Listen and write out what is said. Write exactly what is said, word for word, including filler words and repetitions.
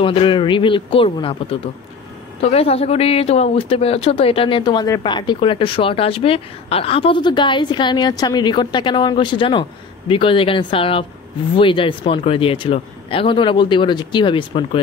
তোমাদের রিভিল করবো না আপাতত। তো গাইস, আশা করি তোমরা বুঝতে পেরেছো। তো এটা নিয়ে তোমাদের পার্টিকুলার একটা শর্ট আসবে। আর আপাতত গাইস, এখানে নিয়ে হচ্ছে আমি রেকর্ডটা কেন অন করছি জানো? Because এখানে সারাফ ওয়েদার স্পন করে দিয়েছিল। এখন তোমরা বলতে পারো যে কীভাবে স্পন করে।